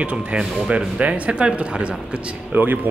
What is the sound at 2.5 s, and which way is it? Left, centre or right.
Speech, right.